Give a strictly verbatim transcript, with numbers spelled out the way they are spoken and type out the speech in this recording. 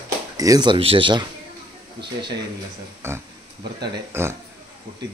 ಏನು ಸರ್ ವಿಶೇಷ? ವಿಶೇಷ ಏನಿಲ್ಲ ಸರ್, ಬರ್ತಡೇ ಹುಟ್ಟಿದ.